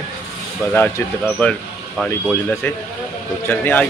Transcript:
बाज़ार चितकाबर पहाड़ी बोझला से। तो चलते हैं आगे।